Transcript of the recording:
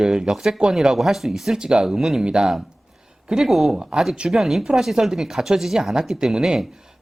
역세권이라고 할 수 있을지가 의문입니다. 그리고 아직 주변 인프라 시설들이 갖춰지지 않았기 때문에